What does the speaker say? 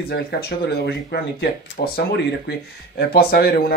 Che il cacciatore dopo 5 anni possa morire qui, possa avere una.